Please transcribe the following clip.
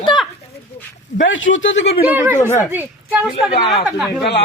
বেশি উত্তেজিত করবি না কইছিলাম, হ্যাঁ। তুমি বেলা।